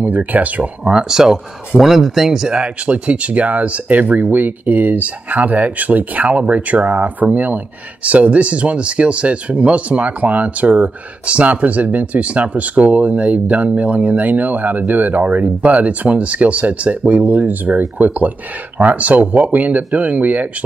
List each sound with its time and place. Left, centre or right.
0.0 s speech: right
0.8 s speech: centre
2.5 s speech: right